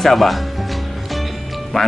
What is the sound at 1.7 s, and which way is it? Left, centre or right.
Speech, centre.